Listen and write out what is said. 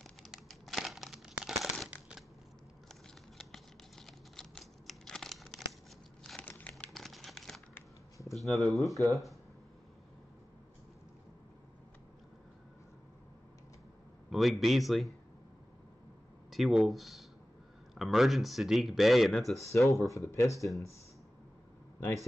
There's another Luka. Malik Beasley. T-Wolves. Emergent Saddiq Bey, and that's a silver for the Pistons. Nice.